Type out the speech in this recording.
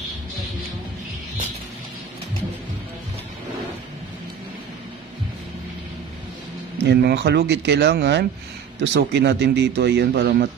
Yan mga kalugit, kailangan tusukin natin dito, ayan, para